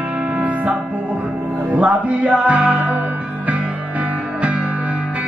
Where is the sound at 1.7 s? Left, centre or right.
Right.